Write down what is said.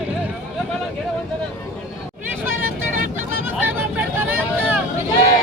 विश्वरत्न doctor Babasaheb आंबेडकरांचा.